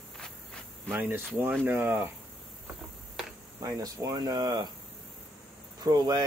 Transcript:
Minus one Prolag.